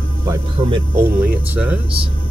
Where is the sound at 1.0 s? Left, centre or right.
Centre.